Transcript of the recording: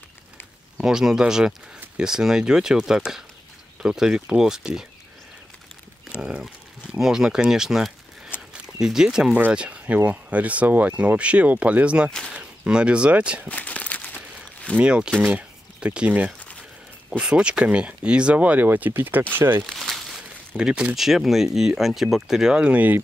Можно даже, если найдете вот так, трутовик плоский, можно, конечно, и детям брать его, рисовать, но вообще его полезно нарезать мелкими такими кусочками и заваривать, и пить как чай. Гриб лечебный и антибактериальный.